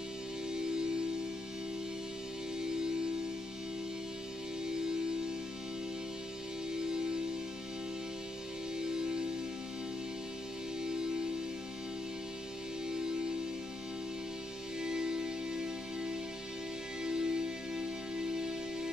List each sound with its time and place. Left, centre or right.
0.5 s music: centre
2.6 s music: centre
6.7 s music: centre
8.7 s music: centre
10.8 s music: centre
12.8 s music: centre
14.8 s music: centre